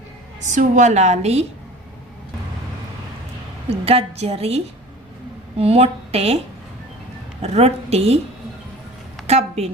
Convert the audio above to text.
ಸುವಲಾಲಿ, ಗಜ್ಜರಿ, ಮೊಟ್ಟೆ, ರೊಟ್ಟಿ, ಕಬ್ಬಿಣ.